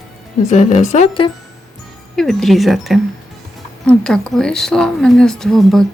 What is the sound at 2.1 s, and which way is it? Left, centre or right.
Speech, centre.